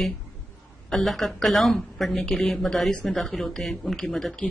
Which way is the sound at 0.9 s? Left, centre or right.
Centre.